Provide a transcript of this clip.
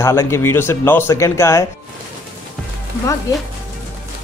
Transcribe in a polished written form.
हालांकि वीडियो सिर्फ 9 सेकंड का है। भाग गया।